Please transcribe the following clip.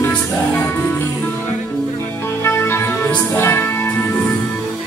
Quell'estate lì, quell'estate lì.